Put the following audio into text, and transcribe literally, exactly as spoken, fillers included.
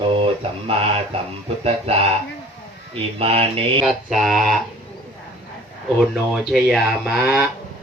โตสัมมาสัมพุทธัสสะ อิมานิกัสสะ โอโนชยามะ